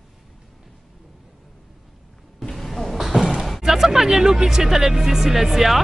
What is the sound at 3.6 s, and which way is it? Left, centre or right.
Speech, centre.